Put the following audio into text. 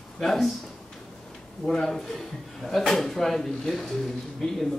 That's what I'm trying to get to, is be in the